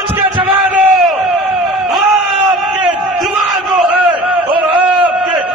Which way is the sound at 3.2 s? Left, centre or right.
Centre.